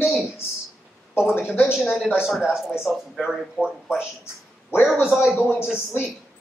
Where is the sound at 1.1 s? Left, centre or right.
Left.